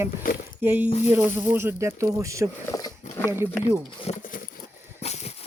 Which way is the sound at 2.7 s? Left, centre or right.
Left.